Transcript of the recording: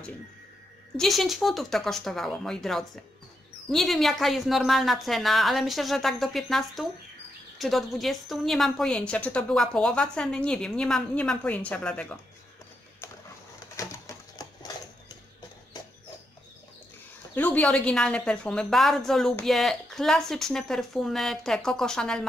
Dzień. 10 funtów to kosztowało, moi drodzy. Nie wiem, jaka jest normalna cena, ale myślę, że tak do 15 czy do 20, nie mam pojęcia. Czy to była połowa ceny? Nie wiem, nie mam pojęcia bladego. Lubię oryginalne perfumy, bardzo lubię klasyczne perfumy, te Coco Chanel.